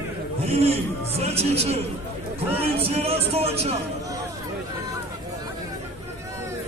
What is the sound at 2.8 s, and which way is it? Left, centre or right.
Speech, right.